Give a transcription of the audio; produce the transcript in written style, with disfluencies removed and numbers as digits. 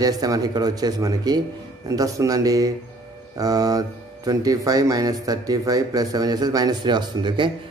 చేస్తే మనకి ఇక్కడ వచ్చేసి మనకి ఎంత వస్తుందండి? 25 minus 35 plus 7 చేస్తే -3 వస్తుంది. ఓకే.